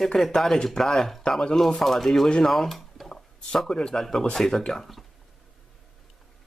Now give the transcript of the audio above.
Secretária de praia, tá? Mas eu não vou falar dele hoje não. Só curiosidade para vocês aqui, ó.